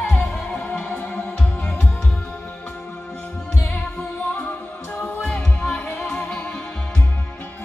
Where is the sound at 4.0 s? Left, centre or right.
Left.